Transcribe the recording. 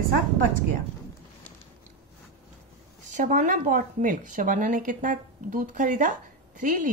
साथ बच गया। Shabana bought milk. Shabana ने कितना दूध खरीदा? 3।